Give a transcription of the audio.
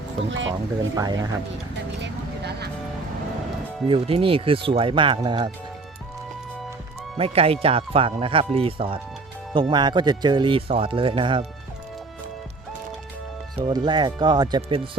ขนของเดินไปนะครับ แต่มีเลขห้องอยู่ด้านหลัง วิวที่นี่คือสวยมากนะครับ ไม่ไกลจากฝั่งนะครับรีสอร์ทลงมาก็จะเจอรีสอร์ทเลยนะครับ โซนแรกก็จะเป็นโซ